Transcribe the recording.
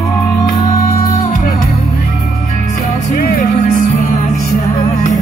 Total construction.